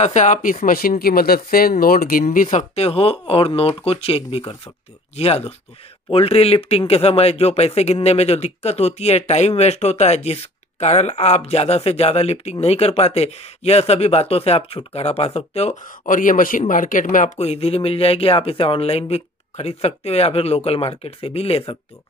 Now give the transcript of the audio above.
से आप इस मशीन की मदद से नोट गिन भी सकते हो और नोट को चेक भी कर सकते हो। जी हाँ दोस्तों, पोल्ट्री लिफ्टिंग के समय जो पैसे गिनने में जो दिक्कत होती है, टाइम वेस्ट होता है, जिस कारण आप ज़्यादा से ज़्यादा लिफ्टिंग नहीं कर पाते, यह सभी बातों से आप छुटकारा पा सकते हो। और ये मशीन मार्केट में आपको इजीली मिल जाएगी। आप इसे ऑनलाइन भी खरीद सकते हो या फिर लोकल मार्केट से भी ले सकते हो।